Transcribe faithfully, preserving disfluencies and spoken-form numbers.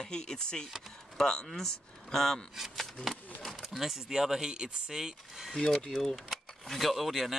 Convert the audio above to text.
Heated seat buttons. Um, and this is the other heated seat. The audio. We've got the audio now.